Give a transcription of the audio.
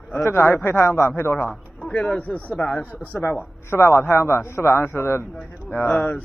这个还配太阳板，配多少？配的是400瓦。 400瓦太阳板，400安时的。